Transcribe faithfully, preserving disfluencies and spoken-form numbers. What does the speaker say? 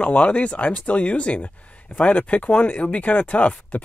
A lot of these I'm still using. If I had to pick one, it would be kind of tough. The